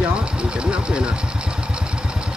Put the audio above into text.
Gió mình chỉnh ốc này nè.